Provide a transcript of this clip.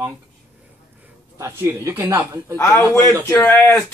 Punk. Stop cheating. You cannot. I whipped your ass.